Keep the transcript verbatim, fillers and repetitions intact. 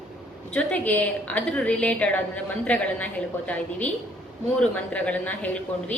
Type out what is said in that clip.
ಜೊತೆಗೆ ಅದ್ರ ರಿಲೇಟೆಡ್ ಆದ ಮಂತ್ರಗಳನ್ನ ಹೇಳ್ಕೊತಾ ಇದ್ದೀವಿ. ಮೂರು ಮಂತ್ರಗಳನ್ನ ಹೇಳ್ಕೊಂಡ್ವಿ.